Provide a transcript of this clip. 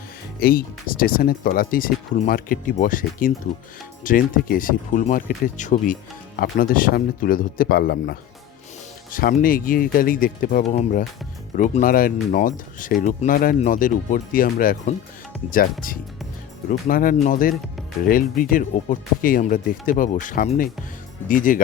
এই স্টেশনের তলাতেই সেই ফুল মার্কেটটি বসে, কিন্তু ট্রেন থেকে সেই ফুল মার্কেটের ছবি আপনাদের সামনে তুলে ধরতে পারলাম না। সামনে এগিয়ে গেলেই দেখতে পাবো আমরা রূপনারায়ণ নদ। সেই রূপনারায়ণ নদের উপর দিয়ে আমরা এখন যাচ্ছি। রূপনারায়ণ নদের রেল ব্রিজের ওপর থেকেই আমরা দেখতে পাবো সামনে দিয়ে যে